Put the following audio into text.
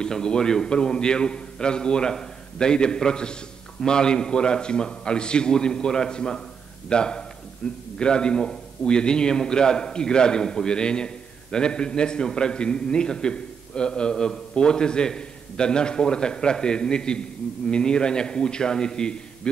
Sam govorio u prvom dijelu razgovora, da ide proces malim koracima, ali sigurnim koracima, da gradimo, ujedinjujemo grad i gradimo povjerenje, da ne smijemo praviti nikakve poteze da naš povratak prate niti miniranja kuća, niti bilo.